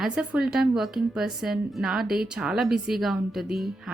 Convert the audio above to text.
As a full time working person నా day చాలా బిజీగా ఉంటుంది.